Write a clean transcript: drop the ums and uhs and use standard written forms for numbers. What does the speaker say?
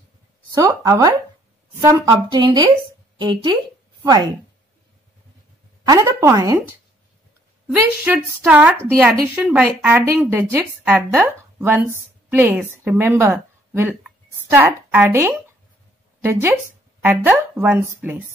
So our sum obtained is 85. Another point, we should start the addition by adding digits at the ones place. Remember, we'll start adding digits at the ones place.